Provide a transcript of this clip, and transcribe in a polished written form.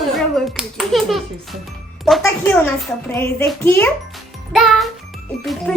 Вже виключився. Отакі у нас сюрпризики. Да. І підписуйтесь.